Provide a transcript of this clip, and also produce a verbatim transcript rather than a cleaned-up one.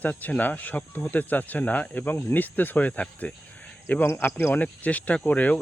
চাচ্ছে না, শক্ত হতে চাচ্ছে না এবং নিস্তেজ হয়ে থাকছে এবং আপনি অনেক চেষ্টা করেও।